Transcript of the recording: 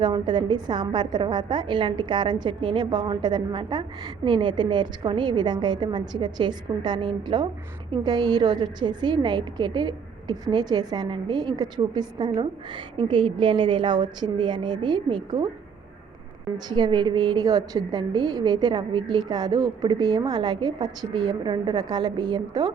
ఉంటుందండి. సాంబార్ తర్వాత ఇలాంటి కారం చట్నీనే బాగుంటుంది అనమాట. నేనైతే నేర్చుకొని ఈ విధంగా అయితే మంచిగా చేసుకుంటాను ఇంట్లో. ఇంకా ఈరోజు వచ్చేసి నైట్కి అయితే టిఫినే చేశానండి. ఇంకా చూపిస్తాను ఇంకా ఇడ్లీ అనేది ఎలా వచ్చింది అనేది మీకు. మంచిగా వేడి వేడిగా వచ్చుద్దండి. ఇవైతే రవ్వ ఇడ్లీ కాదు, ఉప్పుడు బియ్యం అలాగే పచ్చి బియ్యం, రెండు రకాల బియ్యంతో.